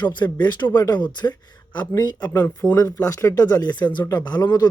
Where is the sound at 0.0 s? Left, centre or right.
Left.